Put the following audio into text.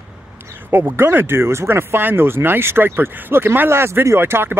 What we're gonna do is we're gonna find those nice strike perch. Look, in my last video, I talked about